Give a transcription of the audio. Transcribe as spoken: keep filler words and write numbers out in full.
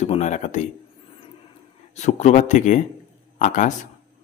এলাকাতেই। শুক্রবার থেকে আকাশ।